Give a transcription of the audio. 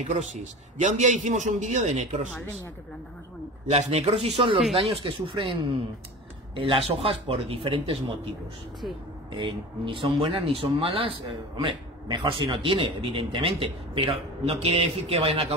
Necrosis. Ya un día hicimos un vídeo de necrosis. Madre mía, qué planta más bonita. Las necrosis son los daños que sufren las hojas por diferentes motivos. Sí. Ni son buenas ni son malas. Hombre, mejor si no tiene, evidentemente. Pero no quiere decir que vayan a causar.